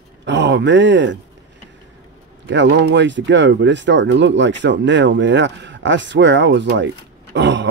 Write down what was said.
Oh man, got a long ways to go, but it's starting to look like something now, man. I swear I was like, oh,